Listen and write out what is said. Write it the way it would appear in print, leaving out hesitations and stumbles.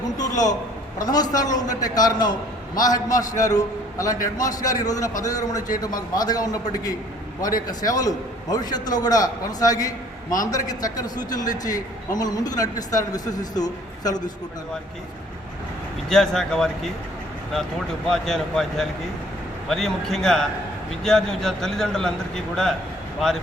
గుంటూరులో ప్రథమ స్థానంలో ఉందంటే కారణం మా హెడ్ మాస్టర్ గారు. అలాంటి హెడ్ మాస్టర్ గారు ఈ రోజున పదవీ విరమణ చేయడం మాకు బాధగా ఉన్నప్పటికీ వారి యొక్క సేవలు భవిష్యత్తులో కూడా కొనసాగి మా అందరికీ చక్కని సూచనలు ఇచ్చి మమ్మల్ని ముందుకు నడిపిస్తారని విశ్వసిస్తూ సెలవు తీసుకుంటున్నాను. వారికి, విద్యాశాఖ వారికి, నా తోటి ఉపాధ్యాయులకి, మరీ ముఖ్యంగా విద్యార్థి తల్లిదండ్రులందరికీ కూడా వారి.